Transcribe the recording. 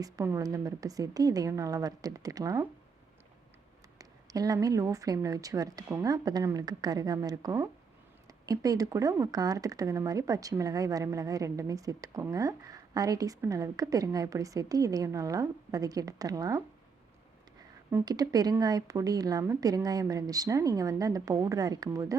Teaspoon உளுந்தம் பருப்பு சேர்த்து இதையும் நல்லா வறுத்து எடுத்துக்கலாம். எல்லாமே லோ ஃப்ளேமில் வச்சு வறுத்துக்கோங்க. அப்போ தான் நம்மளுக்கு கருகாமல் இருக்கும். இப்போ இது கூட உங்கள் காரத்துக்கு தகுந்த மாதிரி பச்சை மிளகாய், வரமிளகாய் ரெண்டுமே சேர்த்துக்கோங்க. அரை டீஸ்பூன் அளவுக்கு பெருங்காய பொடி சேர்த்து இதையும் நல்லா வதக்கி எடுத்துடலாம். உங்ககிட்ட பெருங்காய பொடி இல்லாமல் பெருங்காயம் இருந்துச்சுன்னா நீங்கள் வந்து அந்த பவுடர் அரைக்கும்போது